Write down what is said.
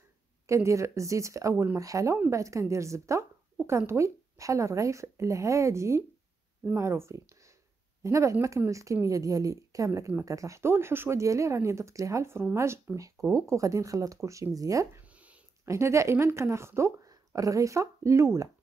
كندير الزيت في أول مرحلة ومن بعد كندير الزبدة وكنطوي بحال الرغيف العادي المعروفين. هنا بعد ما كملت الكمية ديالي كاملة كما كتلاحظوا، الحشوه ديالي راني ضفت ليها الفرماج محكوك وغادي نخلط كلشي مزيان. هنا دائما كناخذوا الرغيفه الأولى.